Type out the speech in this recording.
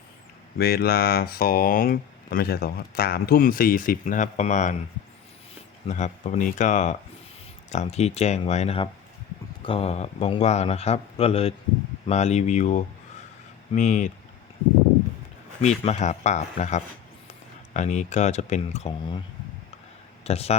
เวลา2ไม่ใช่2 3 ทุ่ม 40นะครับ ประมาณ นะครับวันนี้ก็ตามที่แจ้งไว้นะครับ ก็ว่างๆนะครับ ก็เลย มารีวิว มีดมหาปราบนะครับ อันนี้ก็จะเป็นของ จัดสร้าง